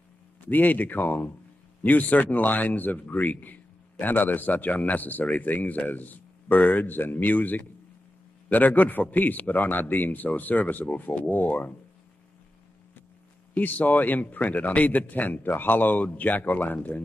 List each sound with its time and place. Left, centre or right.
0.5 s a man's voice: left
13.6 s a man's voice: left